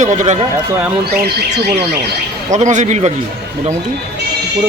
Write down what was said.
কত টাকা? এত এমন তেমন কিচ্ছু বললো না ওরা। কত মাসের বিল বাকি মোটামুটি? কি করে?